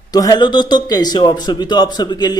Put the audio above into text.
तो हेलो दोस्तों, कैसे हो आप सभी। तो आप सभी के लिए।